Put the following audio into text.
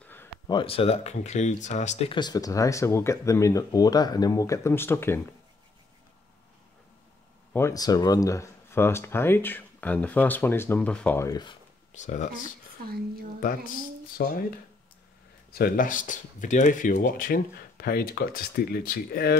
Right, so that concludes our stickers for today. So we'll get them in order and then we'll get them stuck in. Right, so we're on the first page and the first one is number 5. So that's on your that side. So last video, if you were watching, Paige got to stick literally